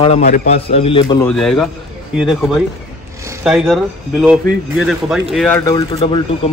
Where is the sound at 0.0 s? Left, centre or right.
Left.